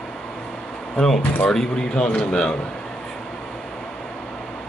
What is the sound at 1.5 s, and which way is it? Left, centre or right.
Speech, centre.